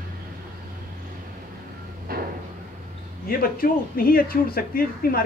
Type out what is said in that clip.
ये बच्चों उतनी ही अच्छी उड़ सकती है जितनी।